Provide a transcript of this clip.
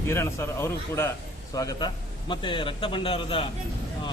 Iranna sir ಅವರು ಕೂಡ ಸ್ವಾಗತ. ಮತ್ತು ರಕ್ತ ಭಂಡಾರದ.